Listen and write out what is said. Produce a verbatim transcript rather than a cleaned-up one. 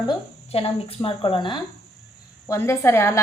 ಚೆನ್ನಾಗಿ ಮಿಕ್ಸ್ ಮಾಡ್ಕೊಳ್ಳೋಣ. ಒಂದೇ ಸಾರಿ ಹಾಲು.